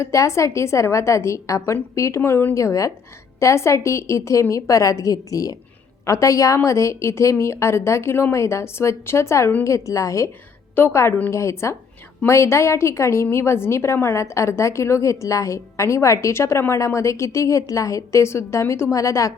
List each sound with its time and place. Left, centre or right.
0.0 s a woman's voice: left
2.6 s a woman's voice: left
6.1 s a woman's voice: left
10.8 s a woman's voice: left
11.3 s a woman's voice: left